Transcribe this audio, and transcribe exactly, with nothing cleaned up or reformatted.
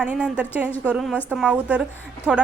आणि नंतर चेंज करून मस्त माऊ तर थोडा.